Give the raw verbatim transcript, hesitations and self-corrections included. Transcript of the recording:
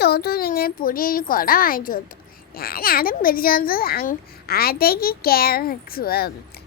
തോത്തു ഇങ്ങനെ പുതിയൊരു കുട വാങ്ങിച്ചു കൊടുത്തു. ഞാൻ അതും പിടിച്ചോണ്ട് അകത്തേക്ക് കയറി.